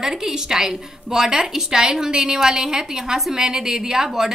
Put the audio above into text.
की style, border style हम देने वाले हैं। तो यहाँ से मैंने दे दिया बॉर्डर।